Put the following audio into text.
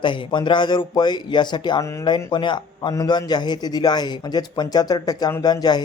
आहे. 15,000 रुपये यासाठी ऑनलाईनपणे अनुदान जे आहे ते दिलं आहे, म्हणजेच 75% अनुदान जे आहे.